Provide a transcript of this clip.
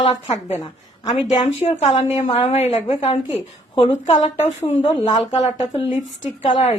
থাকবে না। আমি damn sure colour নিয়ে মারামারি লাগবে, কারণ কি হলুদ কালারটাও সুন্দর, লাল কালারটা তো লিপস্টিক কালার।